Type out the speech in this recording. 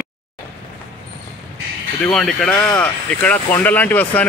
ఇదిగోండి ఇక్కడ కొండ లాంటివి వస్తాయని.